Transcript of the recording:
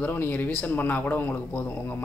தடவை நீங்கள் ரிவிஷன் பண்ணால் கூட உங்களுக்கு போதும். உங்கள்